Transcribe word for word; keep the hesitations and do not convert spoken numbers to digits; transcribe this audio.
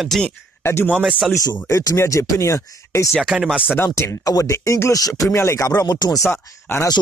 Din ɛde Mohamed Salisu ɛtumi agye penia esi akan de ma Southampton ɛwɔ the English Premier League aberɛ a wɔto nsa anaasɛ.